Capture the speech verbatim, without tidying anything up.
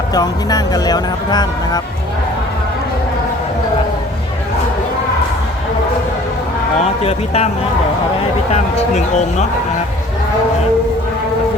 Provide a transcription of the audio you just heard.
จองที่นั่งกันแล้วนะครับทุกท่านนะครับ อ๋อเจอพี่ตั้มนะเดี๋ยวเอาไปให้พี่ตั้มหนึ่งองค์เนาะนะครับ